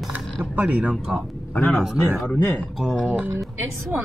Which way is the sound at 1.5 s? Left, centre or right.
Left.